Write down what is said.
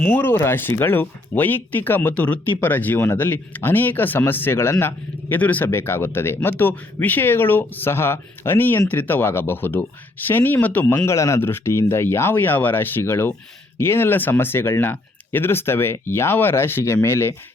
ಮೂರು ರಾಶಿಗಳು ವೈಯಕ್ತಿಕ ಮತ್ತು ವೃತ್ತಿಪರ ಜೀವನದಲ್ಲಿ ಅನೇಕ ಸಮಸ್ಯೆಗಳನ್ನು ಎದುರಿಸಬೇಕಾಗುತ್ತದೆ ಮತ್ತು ವಿಷಯಗಳು ಸಹ ಅನಿಯಂತ್ರಿತವಾಗಬಹುದು. ಶನಿ ಮತ್ತು ಮಂಗಳನ ದೃಷ್ಟಿಯಿಂದ ಯಾವ ಯಾವ ರಾಶಿಗಳು ಏನೆಲ್ಲ ಸಮಸ್ಯೆಗಳನ್ನ ಎದುರಿಸ್ತವೆ, ಯಾವ ರಾಶಿಗೆ ಮೇಲೆ.